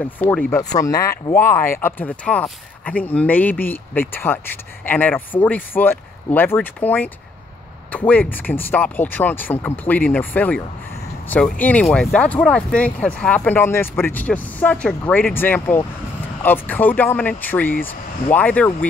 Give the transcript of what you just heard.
Than 40, but from that Y up to the top, I think maybe they touched. And at a 40-foot leverage point, twigs can stop whole trunks from completing their failure. So anyway, that's what I think has happened on this, but it's just such a great example of codominant trees, why they're weak.